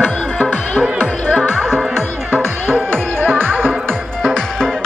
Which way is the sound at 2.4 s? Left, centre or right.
Right.